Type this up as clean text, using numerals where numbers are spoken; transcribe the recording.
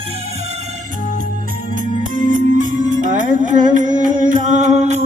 ऐसे।